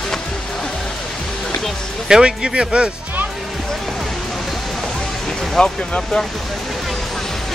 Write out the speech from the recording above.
Here, we can give you a boost. Need some help getting up there?